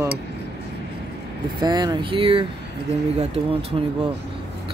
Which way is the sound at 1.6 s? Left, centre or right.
Centre.